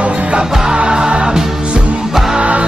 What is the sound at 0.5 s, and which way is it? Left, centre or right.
Music, right.